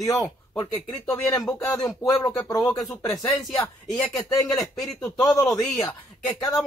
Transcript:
Dios, porque Cristo viene en busca de un pueblo que provoque su presencia y es que esté en el Espíritu todos los días, que cada